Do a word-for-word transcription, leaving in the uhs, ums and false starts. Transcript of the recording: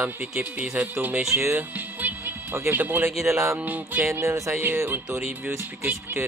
P K P satu Malaysia. Okey, bertemu lagi dalam channel saya untuk review speaker-speaker.